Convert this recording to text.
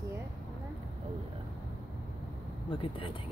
See it? Oh yeah. Look at that thing.